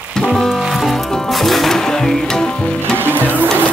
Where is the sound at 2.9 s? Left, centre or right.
Right.